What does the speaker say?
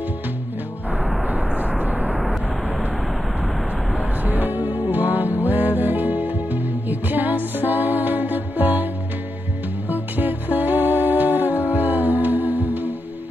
You want with it, you can't send it back or keep it around.